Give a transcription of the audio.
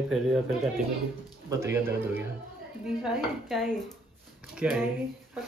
फिर कहती मेरे को पथरी का दर्द हो गया। दिख रहा है क्या ये? क्या है?